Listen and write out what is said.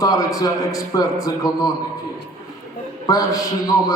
Стариця експерт з економіки. Перший номер.